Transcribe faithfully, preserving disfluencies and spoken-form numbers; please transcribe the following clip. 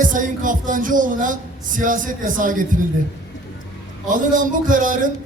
Sayın Kaftancıoğlu'na siyaset yasağı getirildi. Alınan bu kararın